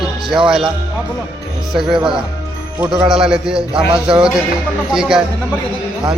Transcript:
जेवायला. सगळे बघा, फोटो काढायला लागले ते, आम्हाला जळवते ते. ठीक आहे.